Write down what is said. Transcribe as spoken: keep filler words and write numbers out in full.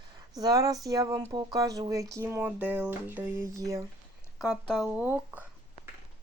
Зараз я вам покажу, які моделі є. Каталог.